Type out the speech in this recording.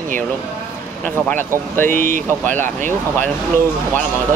Nhiều luôn. Nó không phải là công ty, không phải là hiếu, không phải là lương, không phải là mọi thứ.